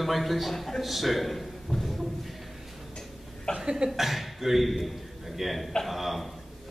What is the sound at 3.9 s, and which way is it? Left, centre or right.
A man's voice, centre.